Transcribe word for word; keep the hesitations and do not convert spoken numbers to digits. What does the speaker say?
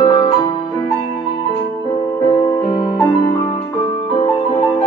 (no speech)